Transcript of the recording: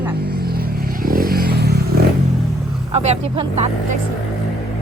น่ะ เอาแบบที่เพิ่นตัดจังซี่